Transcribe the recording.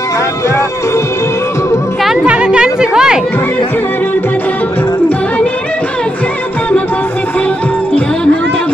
कान्छाको कान्छी खोइ।